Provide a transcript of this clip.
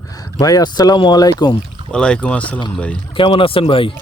ভাই আসসালামু আলাইকুম। ওয়ালাইকুম আসসালাম ভাই। কেমন আছেন ভাই?